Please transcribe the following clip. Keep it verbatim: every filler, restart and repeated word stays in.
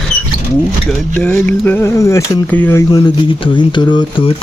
Oh, dadan lang. Asan kaya yung ano dito? Yung torotot.